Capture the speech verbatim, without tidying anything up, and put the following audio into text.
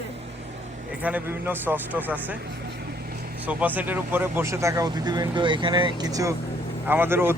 এখানে বিভিন্ন sauce toss আছে। সোফা সেটের উপরে বসে থাকা অতিথিবৃন্দ, এখানে কিছু আমাদের।